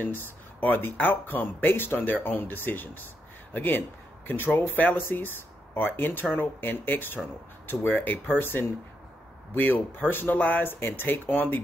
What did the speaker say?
Or the outcome based on their own decisions. Again, control fallacies are internal and external, to where a person will personalize and take on the